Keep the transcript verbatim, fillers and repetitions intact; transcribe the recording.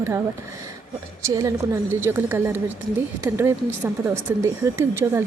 రావాలి చేయాలనుకున్న నిరుద్యోగుల కల్లా నెరవేరుతుంది. తండ్రి వైపు నుంచి సంపద వస్తుంది. వృత్తి ఉద్యోగాలు.